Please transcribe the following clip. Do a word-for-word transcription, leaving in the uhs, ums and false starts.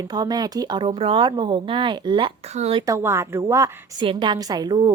พ่อแม่ที่อารมณ์ร้อนโมโหง่าย และเคยตวาดหรือว่าเสียงดังใส่ลูก